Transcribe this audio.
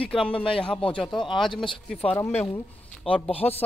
इसी क्रम में मैं यहाँ पहुँचा था। आज मैं शक्ति फार्म में हूँ और बहुत।